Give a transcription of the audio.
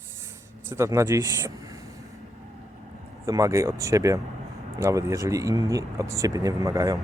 Cytat na dziś. Wymagaj od siebie, nawet jeżeli inni od ciebie nie wymagają.